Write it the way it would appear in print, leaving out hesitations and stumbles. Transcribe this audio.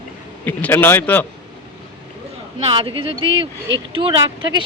এটা নয় তো? না, আজকে যদি একটুও রাগ থাকে।